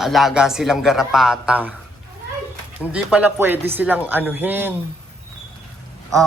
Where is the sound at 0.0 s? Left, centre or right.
Centre.